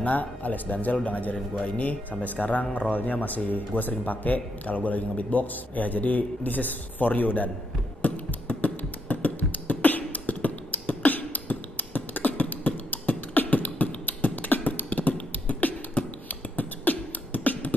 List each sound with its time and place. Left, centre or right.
0.0 s a man's voice: left
8.0 s beatboxing: left